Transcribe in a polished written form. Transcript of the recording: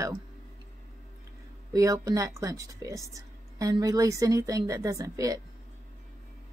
We open that clenched fist and release anything that doesn't fit.